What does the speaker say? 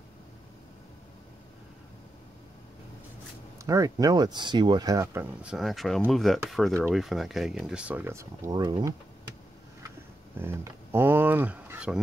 All right, now let's see what happens. Actually, I'll move that further away from that guy again just so I got some room. And on. So